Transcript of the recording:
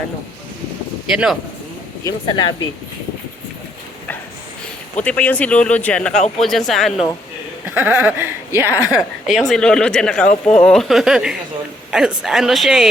Ano? Yan o. Yung sa labi. Puti pa yung si Lolo dyan. Nakaupo dyan sa ano. Yeah. Yung si Lolo dyan nakaupo. Oh. Ano siya eh.